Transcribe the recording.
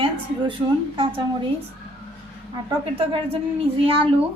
পেঁয়াজ, রসুন, কাঁচামরিচ আর টকের তরকারির জন্য নিয়েছি আলু।